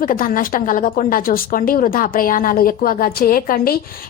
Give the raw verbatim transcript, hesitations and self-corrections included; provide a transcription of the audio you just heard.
ధన నష్టం కలగకుండా చూసుకోండి. వృధా ప్రయాణాలు ఎక్కువగా చేయకండి.